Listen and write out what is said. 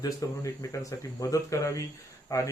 मध्यस्थ म्हणून एकमेकांसाठी मदत करावी आणि.